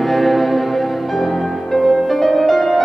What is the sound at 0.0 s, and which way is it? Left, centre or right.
Music, centre.